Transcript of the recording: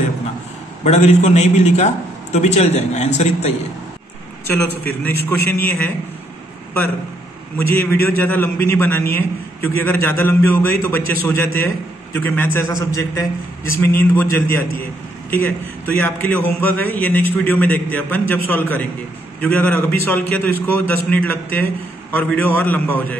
है अपना, बट अगर इसको नहीं भी लिखा तो भी चल जाएगा, आंसर इतना ही है। चलो तो फिर नेक्स्ट क्वेश्चन ये है, पर मुझे ये वीडियो ज़्यादा लंबी नहीं बनानी है क्योंकि अगर ज़्यादा लंबी हो गई तो बच्चे सो जाते हैं, क्योंकि मैथ्स ऐसा सब्जेक्ट है जिसमें नींद बहुत जल्दी आती है, ठीक है। तो ये आपके लिए होमवर्क है, ये नेक्स्ट वीडियो में देखते हैं अपन जब सॉल्व करेंगे, क्योंकि अगर अभी सॉल्व किया तो इसको 10 मिनट लगते हैं और वीडियो और लंबा हो जाएगा।